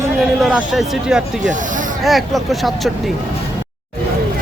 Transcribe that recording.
নিয়ে নিল রাজশাহী সিটি হাট থেকে 1,67,000।